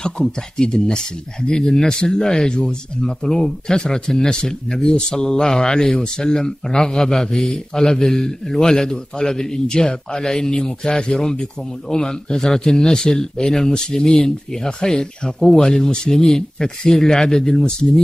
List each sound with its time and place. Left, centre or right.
0.0 s speech: centre